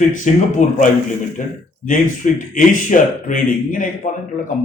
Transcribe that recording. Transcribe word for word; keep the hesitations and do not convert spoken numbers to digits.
Street Singapore Private Limited, Jane Street Asia Trading, ഇങ്ങനെയൊക്കെ പറഞ്ഞിട്ടുള്ള.